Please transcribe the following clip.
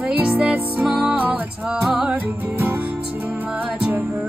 Place that's small, it's hard to do too much of her.